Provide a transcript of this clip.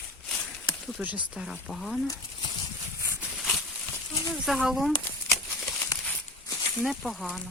Тут уже стара погано. Але загалом непогано.